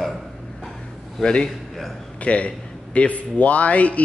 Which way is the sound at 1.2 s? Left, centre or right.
Left.